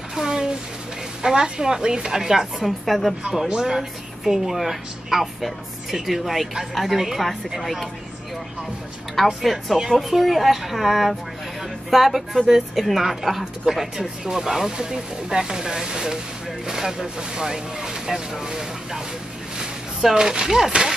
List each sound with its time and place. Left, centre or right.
0.1 s a sound: centre
1.2 s speech: centre
2.8 s speech: centre
3.3 s speech: centre
9.1 s speech: centre
19.6 s a sound: centre
20.4 s speech: centre